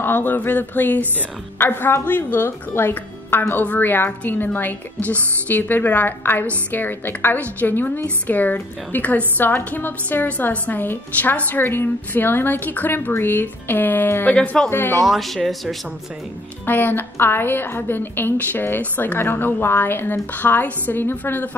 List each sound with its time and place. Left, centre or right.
0.0 s a woman's voice: left
14.3 s speech: centre
14.7 s speech: left
15.0 s speech: centre
16.6 s a woman's voice: left